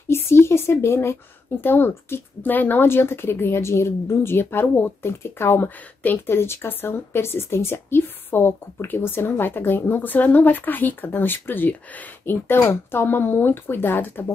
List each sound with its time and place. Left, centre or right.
0.1 s speech: left